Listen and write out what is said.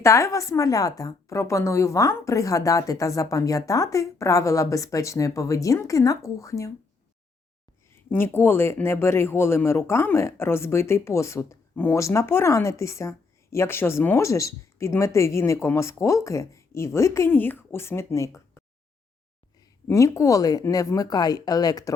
Вітаю вас, малята! Пропоную вам пригадати та запам'ятати правила безпечної поведінки на кухні. Ніколи не бери голими руками розбитий посуд. Можна поранитися. Якщо зможеш, підмети віником осколки і викинь їх у смітник. Ніколи не вмикай електро.